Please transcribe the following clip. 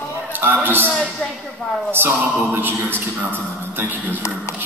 I'm just so humbled that you guys came out tonight, man. Thank you guys very much.